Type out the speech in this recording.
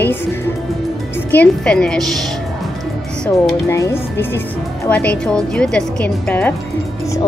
Skin Finish. So nice. This is what I told you, the skin prep. It's